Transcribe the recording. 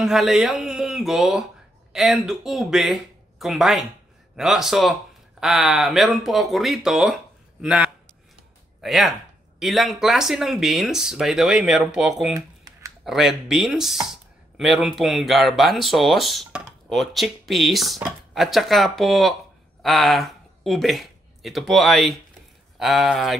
Halayang munggo and ube combined. No? So, meron po ako rito na, ayan, ilang klase ng beans. By the way, meron po akong red beans, meron pong garbanzos o chickpeas, at saka po ube. Ito po ay